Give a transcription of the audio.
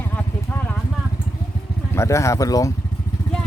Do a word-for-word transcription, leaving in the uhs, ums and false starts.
อาจสิพาหลานมา มาเด้อหาเพิ่นลง